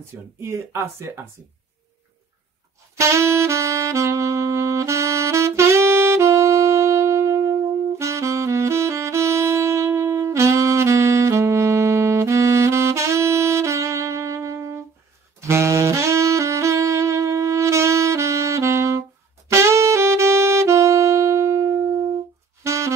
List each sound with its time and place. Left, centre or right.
0.4 s speech: right
3.0 s saxophone: right